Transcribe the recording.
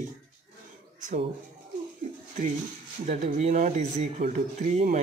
So 3, that V naught is equal to 3.